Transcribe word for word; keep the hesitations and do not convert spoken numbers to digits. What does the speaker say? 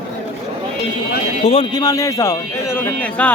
খোকন, কি মাল নিয়ে আইসাও? কার?